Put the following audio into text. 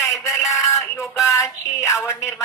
लायझाला योगाची आवड निर्माण.